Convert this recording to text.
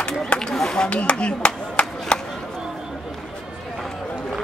La famille Guy.